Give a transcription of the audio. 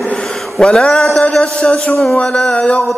ولا تجسسوا ولا.